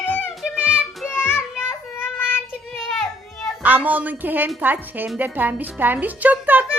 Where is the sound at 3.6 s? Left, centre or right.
Right.